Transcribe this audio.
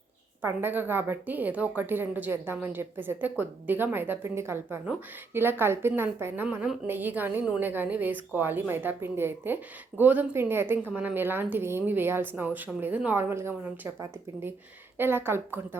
పండగ కాబట్టి ఏదో ఒకటి రెండు చేద్దామని చెప్పేసి అయితే కొద్దిగా మైదాపిండి కలిపాను. ఇలా కలిపిన దానిపైన మనం నెయ్యి కానీ నూనె కానీ వేసుకోవాలి. మైదాపిండి అయితే. గోధుమ పిండి అయితే ఇంకా మనం ఎలాంటివి ఏమీ వేయాల్సిన అవసరం లేదు. నార్మల్గా మనం చపాతీ పిండి ఎలా కలుపుకుంటాం.